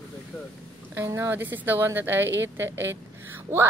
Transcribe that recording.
They cook. I know, this is the one that I ate. What?